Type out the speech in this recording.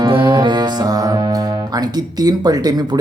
ग रे सा. आणखी तीन पलटे मी पुढे.